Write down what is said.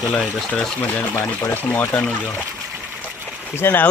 ચલો, એ તો સરસ મજાનું પાણી પડે છે મોટરનું. જો કિશન.